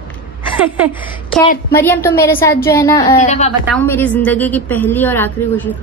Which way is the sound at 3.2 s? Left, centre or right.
Centre.